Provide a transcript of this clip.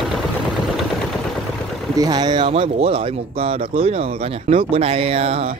Chị hai mới bủa lại một đợt lưới nữa cả nhà. Nước bữa nay.